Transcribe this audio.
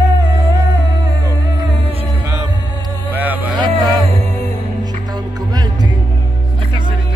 ביי. שאתה קובע איתי, אל תעשה לי.